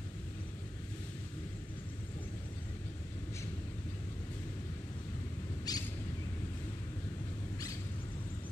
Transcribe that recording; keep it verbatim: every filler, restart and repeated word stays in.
(no speech)